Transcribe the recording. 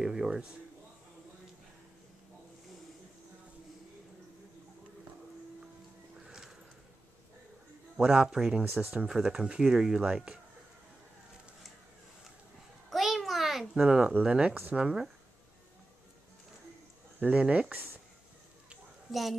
Of yours? What operating system for the computer you like? Green one. No, no, no. Linux, remember? Linux.